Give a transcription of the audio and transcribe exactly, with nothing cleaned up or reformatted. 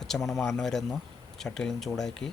പച്ചമണം മാറുന്ന വരെ ഒന്ന് ചട്ടിയിൽ നിന്ന് ചൂടാക്കി.